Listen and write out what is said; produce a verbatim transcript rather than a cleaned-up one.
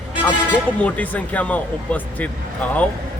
આપ ખૂબ મોટી સંખ્યામાં ઉપસ્થિત થાઓ.